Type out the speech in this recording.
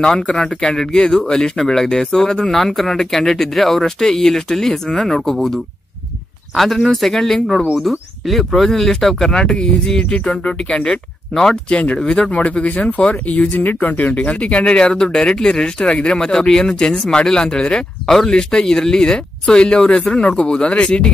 ನಾನ್ Karnataka candidate ಗೆ ಇದು list ನ ಬಿಡಲಾಗಿದೆ. ಸೊ ಅದು ನಾನ್ ಕರ್ನಾಟಕ ಕ್ಯಾಂಡಿಡೇಟ್ ಇದ್ರೆ ಅವರಷ್ಟೇ ಈ ಲಿಸ್ಟ್ ಅಲ್ಲಿ ಹೆಸರನ್ನ ನೋಡ್ಕೋಬಹುದು. ಆದ್ರೆ ನೀವು ಸೆಕೆಂಡ್ ಲಿಂಕ್ ನೋಡಬಹುದು. ಇಲ್ಲಿ provisional list of Karnataka UGET 2020 candidate not changed without modification for UG NEET 2020. ಅಂತ ಕ್ಯಾಂಡಿಡೇಟ್ ಯಾರಾದ್ರು ಡೈರೆಕ್ಟ್ಲಿ ರಿಜಿಸ್ಟರ್ ಆಗಿದ್ರೆ ಮತ್ತೆ ಅವ್ರು ಏನು ಚೇಂಜಸ್ ಮಾಡಿಲ್ಲ ಅಂತ ಹೇಳಿದ್ರೆ ಅವ್ರ ಲಿಸ್ಟ್ ಇದರಲ್ಲಿ ಇದೆ. ಸೊ ಇಲ್ಲಿ ಅವ್ರ ಹೆಸರು ನೋಡ್ಕೋಬಹುದು. ಅಂದ್ರೆ ಸಿಟಿ.